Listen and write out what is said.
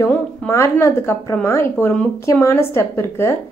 மாறினதுக்கு அப்புறமா இப்போ ஒரு முக்கியமான ஸ்டெப் இருக்குது.